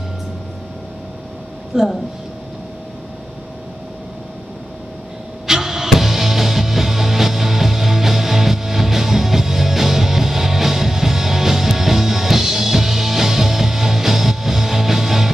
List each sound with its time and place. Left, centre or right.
1.7 s speech: centre
5.5 s music: centre